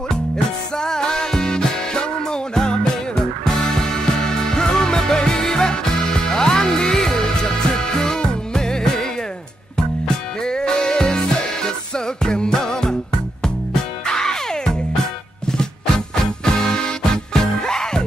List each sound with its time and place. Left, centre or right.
0.7 s music: centre
3.4 s music: centre
14.0 s music: centre
16.4 s music: centre